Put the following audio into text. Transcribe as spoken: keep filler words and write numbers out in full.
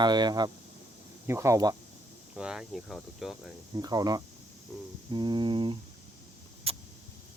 เลยนะครับ หิวข้าวบะ ว้ายหิวข้าวตกจอกเลย หิวข้าวเนาะ อืม อืม